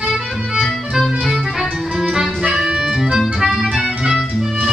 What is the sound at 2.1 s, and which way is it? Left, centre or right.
Music, centre.